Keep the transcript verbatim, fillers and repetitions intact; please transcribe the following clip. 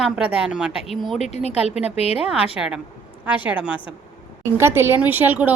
సాంప్రదాయం అనమాట. ఈ మూడింటిని కలిపిన పేరే ఆషాఢం, ఆషాఢ మాసం. ఇంకా తెలియని విషయాలు కూడా.